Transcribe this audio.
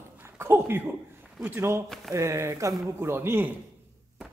こういううちの、紙袋に。